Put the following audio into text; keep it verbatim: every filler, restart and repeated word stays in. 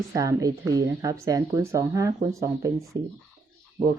สาม เอ ทรี นะครับ แสนคูณสอง ห้าคูณสองเป็นสิบ บวก